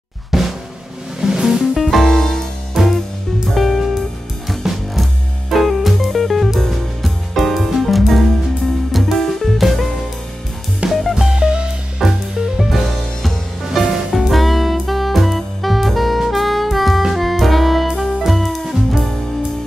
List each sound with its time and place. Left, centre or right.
0.3 s drum: centre
1.2 s music: centre
1.8 s music: centre
2.8 s music: centre
10.9 s music: centre
11.3 s music: right
12.0 s music: centre
14.2 s saxophone: centre
17.1 s music: centre